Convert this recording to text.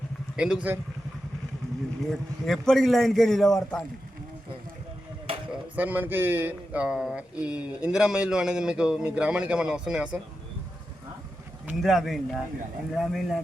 ఎందుకు సార్? ఎప్పటికి లైన్కే నిలబడతాను. సార్, మనకి ఈ ఇందిరమ్మ ఇల్లు అనేది మీకు మీ గ్రామానికి ఏమన్నా వస్తున్నాయా సార్? ఇందిరా.